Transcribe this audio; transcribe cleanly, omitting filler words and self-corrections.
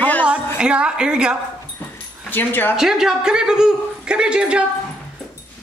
Hold on. Here you go. Jim Job. Jim Job, come here, boo-boo. Come here, Jim Job.